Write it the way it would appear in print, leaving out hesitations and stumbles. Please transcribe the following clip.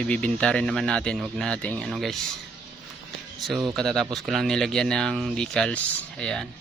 Ibibinta rin naman natin, wag na natin ano guys. So katatapos ko lang nilagyan ng decals. Ayan.